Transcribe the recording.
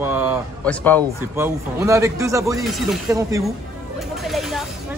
Ouais, c'est pas ouf. C'est pas ouf, hein. On est avec deux abonnés ici, donc présentez-vous. Moi, je m'appelle Laïla. Moi,